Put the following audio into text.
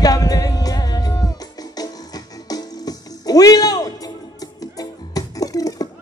Willow.